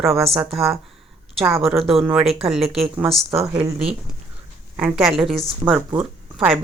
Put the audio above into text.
प्रवासात हा चहाबरोबर दोन वडे खाल्ले की एक मस्त healthy and calories भरपूर, फायबर.